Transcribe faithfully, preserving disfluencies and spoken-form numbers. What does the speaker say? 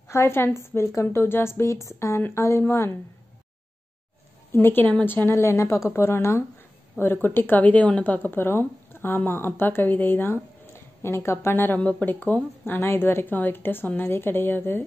Hi friends, welcome to Jas Beats and All in One. இன்றைக்கி நம்ம சேனலில் என்ன பார்க்க போகிறோன்னா ஒரு குட்டி கவிதை ஒன்று பார்க்க போகிறோம். ஆமாம், அப்பா கவிதை தான். எனக்கு அப்பானா ரொம்ப பிடிக்கும். ஆனால் இது வரைக்கும் அவர்கிட்ட சொன்னதே கிடையாது.